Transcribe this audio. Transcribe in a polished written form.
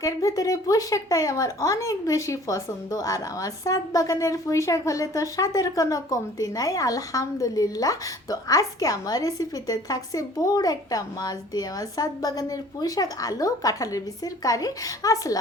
এর ভেতরে পুঁইশাকটাই আমার অনেক বেশি পছন্দ, আর আমার ছাদ বাগানের পুঁইশাক হলে তো স্বাদের কোনো কমতি নাই, আলহামদুলিল্লাহ। তো আজকে আমার রেসিপিতে থাকছে বড় একটা মাছ দিয়ে আমার ছাদ বাগানের পুঁইশাক আলু কাঁঠালের বীজের কারি। আসসালামু।